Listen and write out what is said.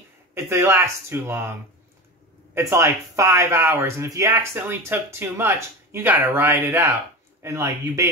If they last too long. It's like 5 hours, and if you accidentally took too much, you gotta ride it out. And like, you